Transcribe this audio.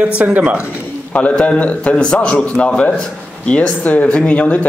14 gemacht. Ale ten zarzut nawet jest wymieniony.